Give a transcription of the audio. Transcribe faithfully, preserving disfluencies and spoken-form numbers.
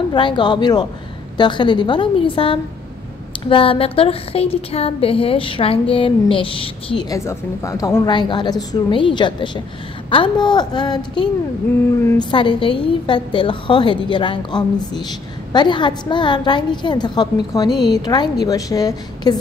رنگ آبی رو داخل لیوانم می‌ریزم و مقدار خیلی کم بهش رنگ مشکی اضافه می‌کنم تا اون رنگ حالت سرمه‌ای ایجاد بشه. اما دیگه این سلیقه‌ای و دلخواه دیگه رنگ آمیزیش، ولی حتما رنگی که انتخاب می‌کنید رنگی باشه که.